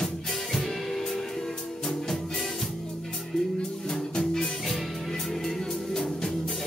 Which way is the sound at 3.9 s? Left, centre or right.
Centre.